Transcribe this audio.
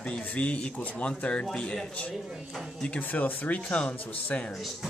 Be V equals 1/3 BH. You can fill 3 cones with sand.